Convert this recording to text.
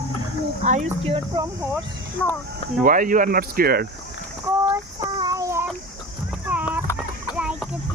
Are you scared from horse? No. Why you are not scared? Because I am have like.